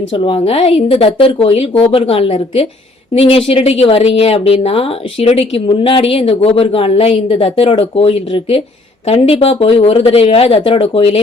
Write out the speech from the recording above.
சொல்லுவாங்க. இந்த தத்தர் கோயில் கோபர்கான்ல இருக்கு. நீங்க ஷிரடிக்கு வர்றீங்க அப்படின்னா ஷிரடிக்கு முன்னாடியே இந்த கோபர்கான்ல இந்த தத்தரோட கோயில் இருக்கு. கண்டிப்பா போய் ஒரு தடவையா தத்தரோட கோயிலை